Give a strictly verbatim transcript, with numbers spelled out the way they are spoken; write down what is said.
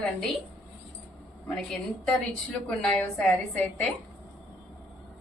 అండి. మనకి ఎంత రిచ్ లుక్ ఉన్నాయో శారీస్ అయితే.